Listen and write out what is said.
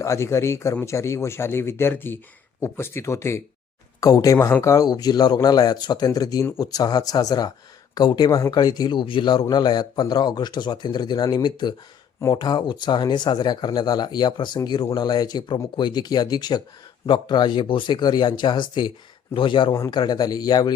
अधिकारी, कर्मचारी व शालेय विद्यार्थी उपस्थित होते. कवठे महांकाळ उपजिल्हा रुग्णालयात स्वातंत्र्य दिन उत्साहात साजरा. कवठे महांकाळ येथील उपजिल्हा रुग्णालयात 15 ऑगस्ट स्वातंत्र्य दिनानिमित्त मोठा उत्साहाने साजरा करण्यात आला. या प्रसंगी रुग्णालयाचे प्रमुख वैद्यकीय अधीक्षक डॉक्टर अजय भोसेकर यांच्या हस्ते ध्वजारोहण करण्यात आले. यावेळी.